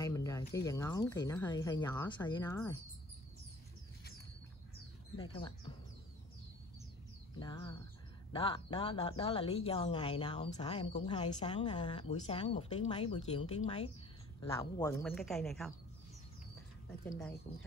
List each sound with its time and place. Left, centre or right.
0.0 s speech: centre
5.1 s speech: centre
7.3 s a woman's voice: centre
14.9 s speech: centre
17.0 s speech: centre